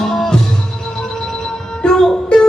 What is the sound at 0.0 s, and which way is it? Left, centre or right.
Music, centre.